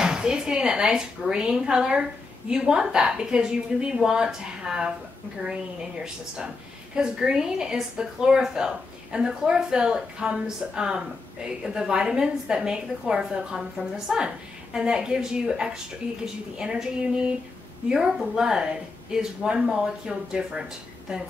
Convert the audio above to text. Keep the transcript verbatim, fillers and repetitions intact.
See, it's getting that nice green color. You want that because you really want to have green in your system, because green is the chlorophyll, and the chlorophyll comes, um, the vitamins that make the chlorophyll come from the sun, and that gives you extra, it gives you the energy you need. Your blood is one molecule different than